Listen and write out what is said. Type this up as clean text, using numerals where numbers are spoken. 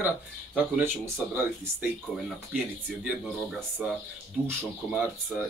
Tako nećemo sad raditi stejkove na pjenici od jednoroga sa dušom komarca.